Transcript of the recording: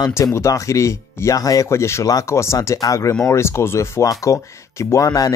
Asante Mudathir Yahya kwa jasho lako, asante Aggrey Morris kwa uzoefu wako. Kibwana.